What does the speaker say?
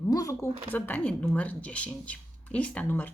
Mózgu, zadanie numer 10. Lista numer